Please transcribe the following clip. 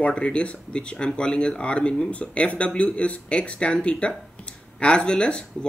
Radius, which I'm calling as R minimum. So FW is x tan theta as well as